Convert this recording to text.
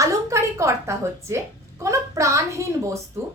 আলংকারিক কর্তা হচ্ছে কোনো প্রাণহীন বস্তু।